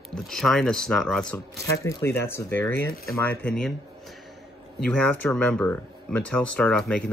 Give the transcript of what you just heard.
The China Snotrod, so technically that's a variant, in my opinion. You have to remember, Mattel started off making